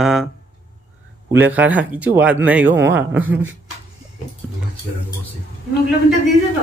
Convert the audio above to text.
কুলেখাড়া কিছু বাদ নেই গো মা। হিমোগ্লোবিনটা দিয়ে দেবো।